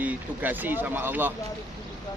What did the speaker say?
Ditugasi sama Allah.